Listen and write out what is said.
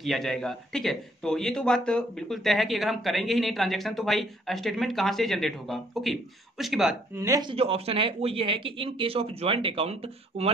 किया जाएगा। ठीक है, तो ये तो बात बिल्कुल तय है कि अगर हम करेंगे ही नहीं ट्रांजैक्शन तो भाई स्टेटमेंट कहां से जनरेट होगा। ओके, उसके बाद नेक्स्ट जो ऑप्शन है वो ये है कि in case of joint account